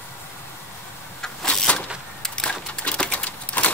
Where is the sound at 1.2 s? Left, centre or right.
Centre.